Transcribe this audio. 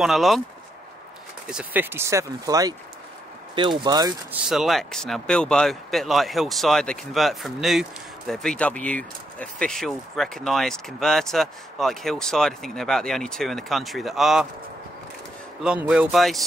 One along is a 57 plate Bilbo Selects. Now Bilbo, a bit like Hillside, they convert from new. They're VW official recognised converter, like Hillside. I think they're about the only two in the country that are. Long wheelbase.